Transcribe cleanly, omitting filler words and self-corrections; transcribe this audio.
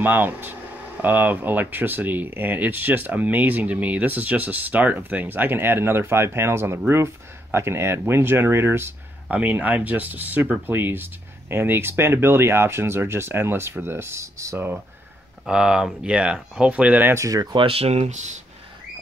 Amount of electricity, and it's just amazing to me. This is just a start of things. I can add another 5 panels on the roof. I can add wind generators. I mean, I'm just super pleased, and the expandability options are just endless for this. So yeah, hopefully that answers your questions.